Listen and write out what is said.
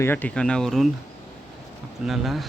या ठिकाणावरून आपणाला.